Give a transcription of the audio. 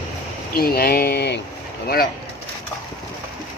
นี่ไงออกมาแล้ว